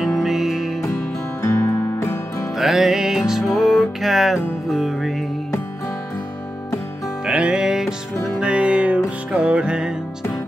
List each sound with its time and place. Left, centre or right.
0.0 s music: centre
1.4 s music: left
2.5 s music: centre
7.2 s music: centre